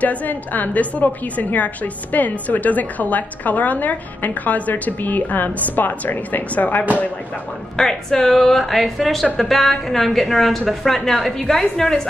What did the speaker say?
doesn't, this little piece in here actually spins, so it doesn't collect color on there and cause there to be spots or anything. So I really like that one. All right, so I finished up the back and now I'm getting around to the front. Now, if you guys notice,